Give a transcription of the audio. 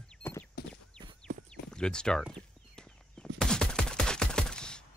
Good start.